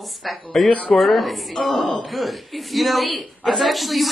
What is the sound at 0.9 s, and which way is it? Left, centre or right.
A woman's voice, centre.